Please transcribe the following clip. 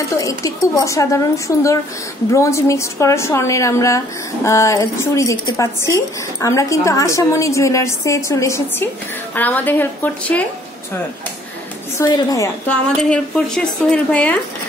তো একটি খুব অসাধারণ সুন্দর ব্রোঞ্জ মিক্সড করা স্বর্ণের আমরা চুড়ি দেখতে পাচ্ছি। আমরা কিন্তু আশামণি জুয়েলার্সে চলে এসেছি, আর আমাদের হেল্প করছে সোহেল ভাইয়া। তো আমাদের হেল্প করছে সোহেল ভাইয়া।